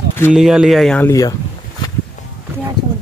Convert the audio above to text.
लिया लिया यहाँ लिया।